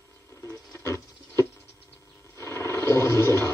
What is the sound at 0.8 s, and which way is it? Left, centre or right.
Patter, left.